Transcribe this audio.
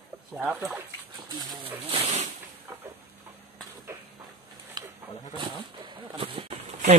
Siap lah. Nah,